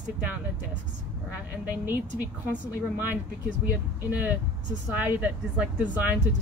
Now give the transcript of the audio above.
Sit down at their desks, right? And they need to be constantly reminded because we are in a society that is like designed to